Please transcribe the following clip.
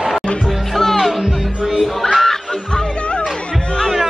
Hello. Oh no!